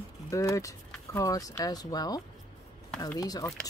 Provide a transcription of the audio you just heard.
Bird cards as well. Now these are